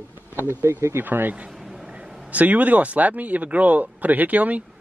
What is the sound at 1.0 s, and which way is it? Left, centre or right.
Speech, right.